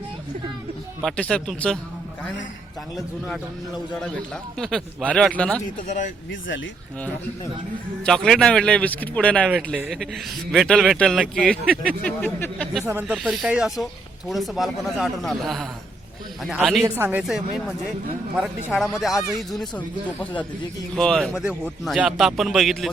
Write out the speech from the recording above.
पाटील साहेब, तुमचं? काय नाही, चांगलं जुनं आठवणीला उजाडा भेटला. भारी वाटलं ना? इथं जरा मिस झाली. चॉकलेट नाही भेटले, बिस्किट पुढे नाही भेटले. भेटल भेटल नक्की. दिवसानंतर तरी काही असो, थोडस बालपणाचं आठवण आलं. आणि अजून एक सांगायचं आहे, मेन म्हणजे मराठी शाळामध्ये आजही जुनी संस्कृती जोपासली जाते, जे की इंग्लिश मध्ये होत नाही. जे आता आपण बघितली.